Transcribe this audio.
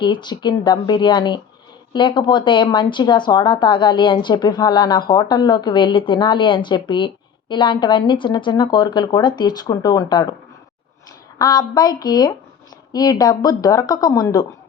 Chicken dum biryani, లేకపోతే మంచిగా soda తాగాలి అని చెప్పి ఫలానా హోటల్లోకి వెళ్ళి తినాలి అని చెప్పి ఇలాంటివన్నీ చిన్న చిన్న కోరికలు కూడా తీర్చుకుంటూ ఉంటాడు. ఆ అబ్బాయికి ఈ డబ్బు దొరకక ముందు.